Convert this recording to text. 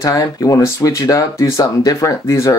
time, you want to switch it up, do something different, these are